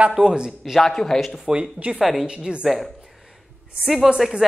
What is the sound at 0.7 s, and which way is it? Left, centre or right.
Speech, centre.